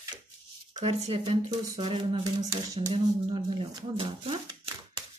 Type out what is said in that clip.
Cărțile pentru Soare, Luna, Venus, Ascendent, Nord în Leu. O dată.